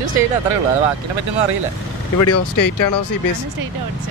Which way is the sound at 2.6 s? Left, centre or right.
Left.